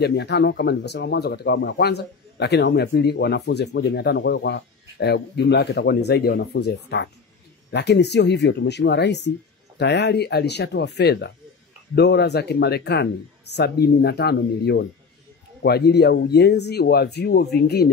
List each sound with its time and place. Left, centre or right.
0.0 s speech: left